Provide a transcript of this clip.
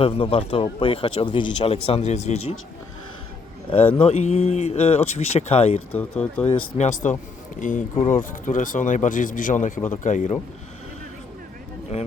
Pewno warto pojechać, odwiedzić Aleksandrię, zwiedzić. No i oczywiście Kair. To jest miasto i kurort, które są najbardziej zbliżone chyba do Kairu.